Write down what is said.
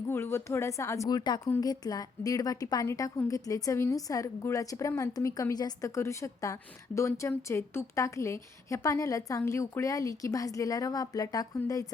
गूळ व थोडासा गूळ टाकून घेतला. 1.5 वाटी पाणी टाकून घेतले. चवीनुसार गुळाचे प्रमाण तुम्ही कमी जास्त करू शकता. 2 चमचे तूप टाकले. ह्या पाण्याला चांगली उकळी आली की भाजलेला रवा आपला टाकून द्यायचा.